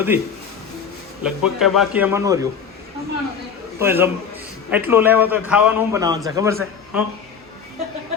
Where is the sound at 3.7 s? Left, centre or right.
Centre.